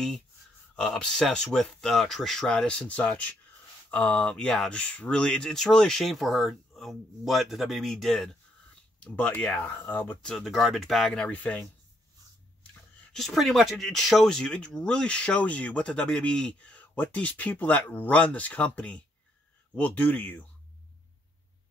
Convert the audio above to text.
Obsessed with Trish Stratus and such. Yeah, just really, it's really a shame for her what the WWE did. But yeah, with the garbage bag and everything. Just pretty much, it shows you, it really shows you what the WWE, what these people that run this company will do to you.